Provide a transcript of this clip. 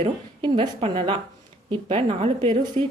Invest பண்ணலாம். இப்போ 4 பேரும் சீட்.